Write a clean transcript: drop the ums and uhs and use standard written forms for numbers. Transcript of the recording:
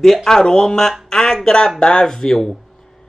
De aroma agradável.